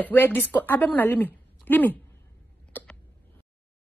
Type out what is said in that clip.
Where this, abeg una leave me. Leave me.